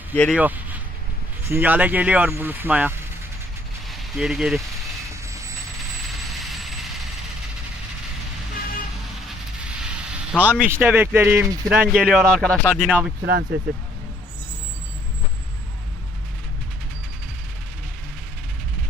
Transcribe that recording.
Geliyor. Sinyale geliyor buluşmaya. Geri geri. Tam işte beklediğim tren geliyor arkadaşlar. Dinamik tren sesi.